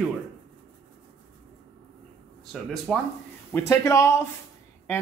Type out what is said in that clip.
So this one, we take it off.